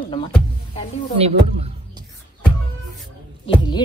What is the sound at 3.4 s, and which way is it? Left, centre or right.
Speech, centre.